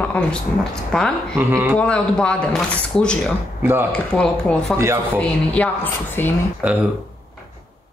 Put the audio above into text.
Odnosno marcipan, i pola je od badema, si skužio? Da. Je pola pola, fakat su fini, jako su fini.